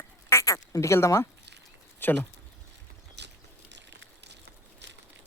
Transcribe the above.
ఇంటికి వెళ్దామా? చలో.